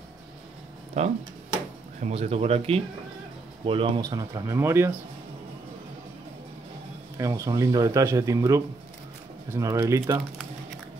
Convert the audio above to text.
¿Está? Dejemos esto por aquí. Volvamos a nuestras memorias. Tenemos un lindo detalle de Team Group. Es una reglita.